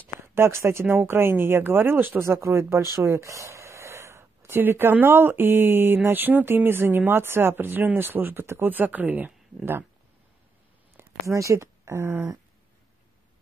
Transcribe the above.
Да, кстати, на Украине я говорила, что закроют большой телеканал и начнут ими заниматься определенные службы. Так вот, закрыли, да. Значит,